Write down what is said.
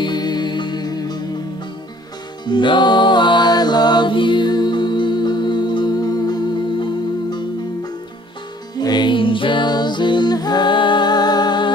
No, I love you. Angels in heaven.